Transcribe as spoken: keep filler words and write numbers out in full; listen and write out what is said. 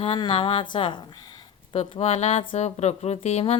नावाचा तत्वालाच प्रकृती.